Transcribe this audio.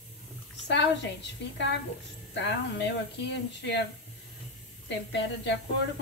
Sal, gente, fica a gosto, tá? O meu aqui, a gente tempera de acordo com